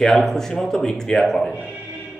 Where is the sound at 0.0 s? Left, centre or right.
Centre.